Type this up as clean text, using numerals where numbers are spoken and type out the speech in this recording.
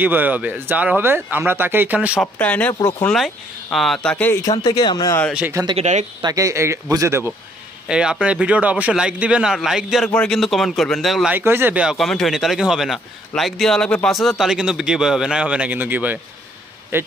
Giveaway হবে, যার হবে আমরা তাকে এখানে সবটা এনে পুরো খুলনায় তাকে এখান থেকে আমরা সেখান থেকে ডাইরেক্ট তাকে বুঝে দেবো। এই আপনার এই ভিডিওটা অবশ্যই লাইক দিবেন, আর লাইক দেওয়ার পরে কিন্তু কমেন্ট করবেন। দেখো লাইক হয়েছে কমেন্ট হয়নি তাহলে কিন্তু হবে না। লাইক দেওয়া লাগবে 5000, তাহলে কিন্তু গিভওয়ে হবে, না হবে না কিন্তু গিভওয়ে।